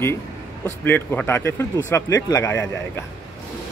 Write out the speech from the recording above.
उस प्लेट को हटा के फिर दूसरा प्लेट लगाया जाएगा।